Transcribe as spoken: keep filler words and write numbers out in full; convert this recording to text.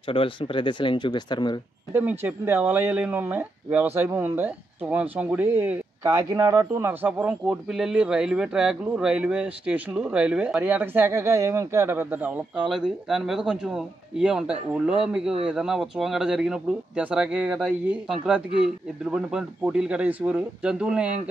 చూడవలసిన ప్రదేశాలు ఏం చూపిస్తారు మీరు? అంటే మీకు చెప్పిన దేవాలయాలు ఎన్ని ఉన్నాయి, వ్యవసాయం ఉంది, సుబ్రహ్మణ్య స్వామి గుడి, Kakinada to Narasapuram Kotipalli railway ట్రాకులు, railway స్టేషన్లు, రైల్వే పర్యాటక శాఖగా ఏమి ఇంకా పెద్ద డెవలప్ కాలేదు. దాని మీద కొంచెం ఇవే ఉంటాయి. ఊళ్ళో మీకు ఏదైనా ఉత్సవం గట్రా జరిగినప్పుడు దసరాకి గట్రా ఇవి, సంక్రాంతికి ఎద్దుల బండి పోటీలు గట్రా వేసేవారు. జంతువుల్ని ఇంకా.